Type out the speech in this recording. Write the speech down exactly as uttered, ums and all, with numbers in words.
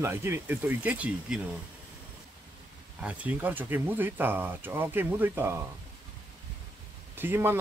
있긴 또 있겠지, 있기는. 아, 튀김가루 조금 묻어있다. 조금 묻어있다. 튀김 맛.